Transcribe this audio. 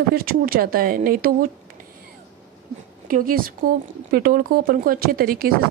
फिर छूट जाता है, नहीं तो वो, क्योंकि इसको पिटोल को अपन को अच्छे तरीके से।